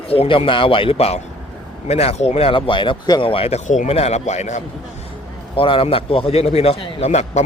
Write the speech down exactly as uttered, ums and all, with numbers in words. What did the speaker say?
โครงยำนาไหวหรือเปล่า ไม่น่าโครงไม่น่ารับไหวนะเครื่องเอาไหวแต่โครงไม่น่ารับไหวนะครับ เพราะน้ำหนักตัวเขาเยอะนะพี่เนาะน้ำหนักประ